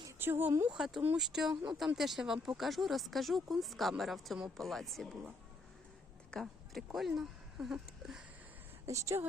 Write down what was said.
Чого муха? Тому що, ну, там теж я вам покажу, розкажу, кунсткамера в цьому палаці була. Така прикольна. З чого